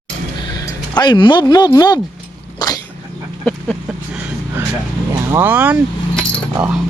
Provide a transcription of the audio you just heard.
Ay, move, move, move! Yan. Oh.